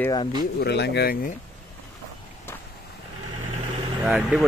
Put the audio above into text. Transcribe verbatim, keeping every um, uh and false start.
സൂര്യകാന്തി, ഉരുളൻകിഴങ്ങ്, അടിപൊളി.